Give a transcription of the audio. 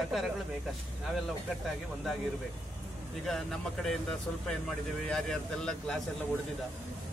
ಸಹಕಾರಗಳು ಬೇಕಷ್ಟೇ. ನಾವೆಲ್ಲ ಒಗ್ಗಟ್ಟಾಗಿ ಒಂದಾಗಿ ಇರಬೇಕು. ಈಗ ನಮ್ಮ ಕಡೆಯಿಂದ ಸ್ವಲ್ಪ ಏನು ಮಾಡಿದ್ದೀವಿ, ಯಾರ್ಯಾರ್ದೆಲ್ಲ ಗ್ಲಾಸ್ ಎಲ್ಲ ಒಡೆದಿದ್ದ.